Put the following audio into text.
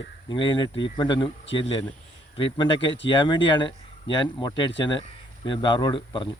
നിങ്ങളിതിന് ട്രീറ്റ്മെൻറ്റൊന്നും ചെയ്തില്ലെന്ന്. ട്രീറ്റ്മെൻറ്റൊക്കെ ചെയ്യാൻ വേണ്ടിയാണ് ഞാൻ മുട്ടയടിച്ചതെന്ന് പിന്നെ ബാർബറോട് പറഞ്ഞു.